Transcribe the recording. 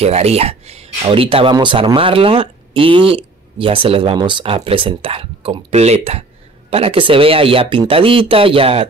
Quedaría. Ahorita vamos a armarla y ya se las vamos a presentar completa para que se vea ya pintadita, ya.